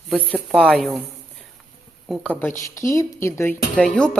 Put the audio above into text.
Висипаю у кабачки і даю.